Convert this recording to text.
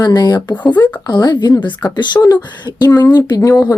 Мене є пуховик, але він без капюшону, і мені під нього.